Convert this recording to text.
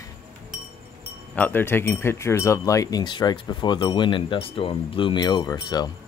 Out there taking pictures of lightning strikes before the wind and dust storm blew me over, so.